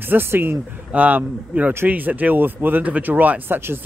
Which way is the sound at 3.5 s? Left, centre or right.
Right.